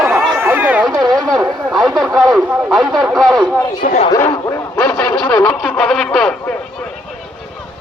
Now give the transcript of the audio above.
ஐதர் ஐதர் ஐதர் ஐதர் காலை, ஐதர் காலை. 118.